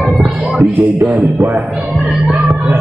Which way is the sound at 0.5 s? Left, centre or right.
Right.